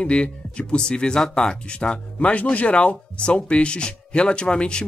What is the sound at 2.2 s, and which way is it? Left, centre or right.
Speech, left.